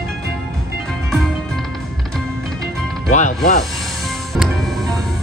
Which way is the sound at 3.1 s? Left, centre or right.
Left.